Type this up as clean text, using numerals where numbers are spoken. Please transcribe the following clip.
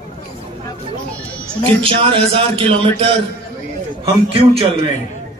कि 4000 किलोमीटर हम क्यों चल रहे हैं।